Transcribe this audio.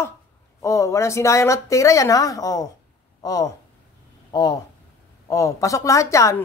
Oh, walang sinayang na tira yan ha. Oh. Oh. Oh. Oh, pasok lahat yan.